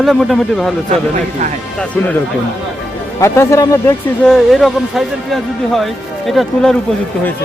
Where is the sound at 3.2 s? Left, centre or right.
Centre.